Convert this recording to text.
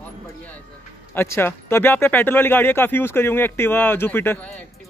बहुत बढ़िया है सर। अच्छा, तो अभी आपने पेट्रोल वाली गाड़ियाँ काफ़ी यूज़ करी होंगी, एक्टिवा, जुपिटर।